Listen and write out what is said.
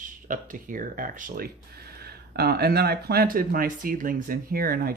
up to here actually. And then I planted my seedlings in here, and I